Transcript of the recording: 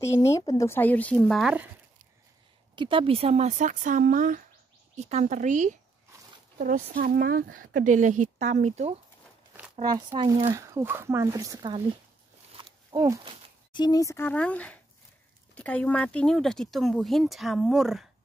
Ini bentuk sayur simbar. Kita bisa masak sama ikan teri, terus sama kedelai hitam, itu rasanya mantap sekali. Oh, sini sekarang di kayu mati ini udah ditumbuhin jamur.